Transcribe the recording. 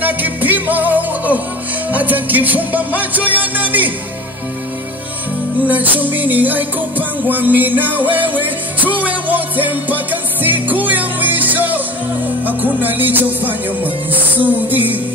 Na kipimo, hata kifumba macho ya nani, nachomini haikupangwa mimi na wewe tuwe wote mpaka siku ya mwisho. Hakuna lichofanya makusudi.